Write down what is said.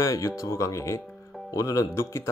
유튜브 강의, 오늘은 눕기.